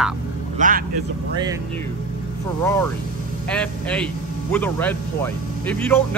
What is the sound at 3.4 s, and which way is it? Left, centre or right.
Speech, centre.